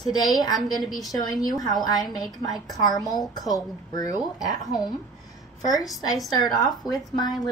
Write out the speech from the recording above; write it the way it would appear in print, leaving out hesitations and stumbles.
Today I'm going to be showing you how I make my caramel cold brew at home. First, I start off with my